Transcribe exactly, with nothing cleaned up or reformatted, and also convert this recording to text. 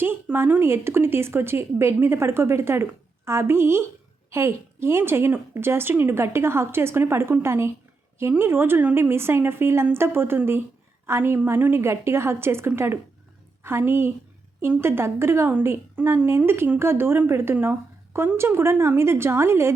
మనుని ఎత్తుకుని తీసుకొచ్చి బెడ్ మీద పడుకోబెడతాడు. అభి, హే ఏం చెయ్యను, జస్ట్ నిన్ను గట్టిగా హక్ చేసుకుని పడుకుంటానే, ఎన్ని రోజుల నుండి మిస్ అయిన ఫీల్ అంతా పోతుంది అని మనుని గట్టిగా హక్ చేసుకుంటాడు. హనీ, ఇంత దగ్గరగా ఉండి నన్నెందుకు ఇంకా దూరం పెడుతున్నావు? కొంచెం కూడా నా మీద జాలి లేదు.